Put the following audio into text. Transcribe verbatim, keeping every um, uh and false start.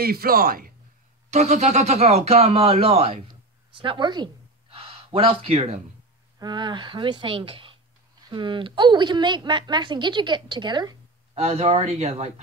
Fly. Taka taka taka, come alive. It's not working. What else cured him? Uh, let me think. Hmm. Oh, we can make Ma- Max and Gidget get together. Uh, they're already together. Like.